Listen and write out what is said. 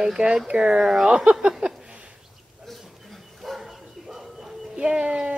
Good girl. Yay.